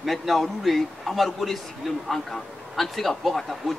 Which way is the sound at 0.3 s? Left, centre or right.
Centre.